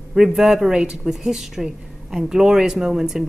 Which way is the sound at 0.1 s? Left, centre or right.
Centre.